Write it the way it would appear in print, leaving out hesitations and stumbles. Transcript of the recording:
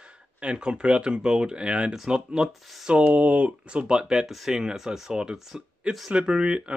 and compared them both, and it's not so bad the thing as I thought. It's slippery.